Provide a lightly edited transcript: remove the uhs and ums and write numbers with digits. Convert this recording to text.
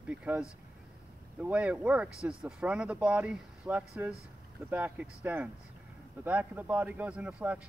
Because the way it works is the front of the body flexes, the back extends. The back of the body goes into flexion.